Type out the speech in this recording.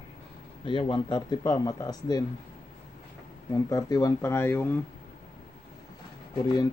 Ayan, 130 pa, mataas din. 131 pa nga yung kuryente.